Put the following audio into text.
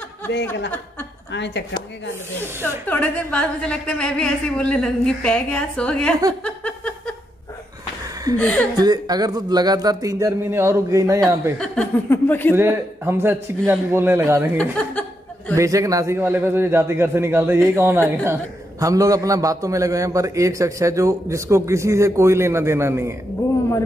देख ला, आए चक्करगे गल। तो थोड़े दिन बाद मुझे लगता है मैं भी ऐसे ही बोलने लगूंगी, पै गया, सो गया। तुझे अगर तू लगातार 3-4 महीने और रुक गई ना यहाँ पे, तुझे हमसे अच्छी पंजाबी बोलने लगा देंगे। बेशक नासिक वाले पे तुझे जाती घर से निकाल दे, ये कौन आ गया। हम लोग अपना बातों में लगे हुए हैं, पर एक शख्स है जो जिसको किसी से कोई लेना देना नहीं है। वो हमारे।